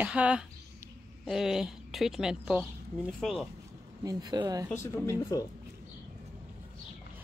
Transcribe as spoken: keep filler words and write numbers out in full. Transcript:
Jeg har øh, treatment på Mine fødder. Mine fødder. Prøv at se på mine fødder.